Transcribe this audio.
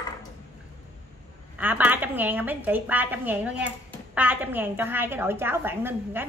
À 300 ngàn à mấy anh chị, 300 ngàn thôi nha. 300 ngàn cho hai cái đội cháo Vạn Ninh. Gái.